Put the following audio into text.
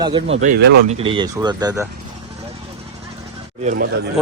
જુનાગઢમાં ભાઈ વહેલો નીકળી જાય સુરત દાદા. માતાજી.